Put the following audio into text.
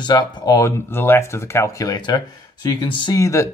Up on the left of the calculator. So you can see that